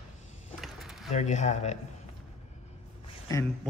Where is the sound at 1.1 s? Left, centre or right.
Left.